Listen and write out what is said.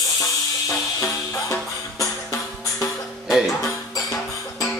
Hey.